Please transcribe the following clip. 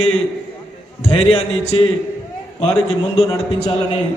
ధైర్యాన్ని ఇచ్చి వారికి ముందు నడిపించాలని.